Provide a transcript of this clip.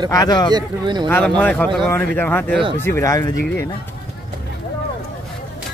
आज मलाई खर्च गराउने विचारमा त्यो खुसी भएर आयो जिग्री होइन।